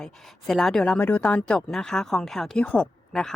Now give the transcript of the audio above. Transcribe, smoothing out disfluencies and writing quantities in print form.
เสร็จแล้วเดี๋ยวเรามาดูตอนจบนะคะของแถวที่ 6 นะคะ